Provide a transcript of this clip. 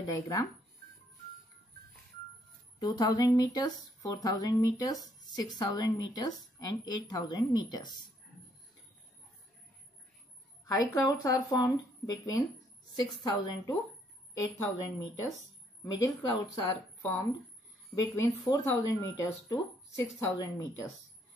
Diagram: 2000 meters, 4000 meters, 6000 meters and 8000 meters. High clouds are formed between 6000 to 8000 meters. Middle clouds are formed between 4000 meters to 6000 meters.